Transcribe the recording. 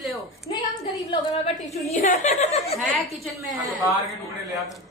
ले। नहीं, हम गरीब लोग हैं, हमारे पास टिश्यू नहीं है। है किचन में है। अखबार के टुकड़े ले आ।